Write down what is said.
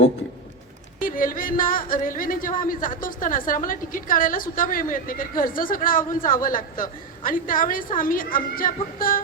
Okay. रेल्वेने जेव्हा आम्ही जातो असताना सर, आम्हाला तिकीट काढायला सुद्धा वेळ मिळत नाही, कारण घरचं सगळं आवरून जावं लागतं. आणि त्यावेळेस आम्ही आमच्या फक्त